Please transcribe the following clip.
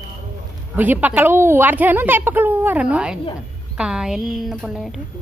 Bâ iyâ pakalowar, jhâ' non ta' pakalowar, non. Kaèn. Kaèn apa lè, deh.